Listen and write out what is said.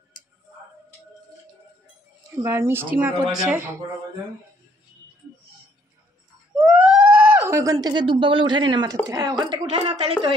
এবার মিষ্টি মা করছে। ওইখান থেকে দুব্বাগুলো উঠে নে না মাথার থেকে। হ্যাঁ, ওখান থেকে উঠায় না তাহলে তো।